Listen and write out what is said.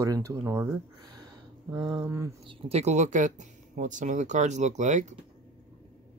Put it into an order. So you can take a look at what some of the cards look like.